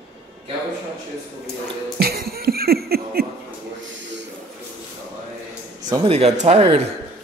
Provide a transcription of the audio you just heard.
Somebody got tired.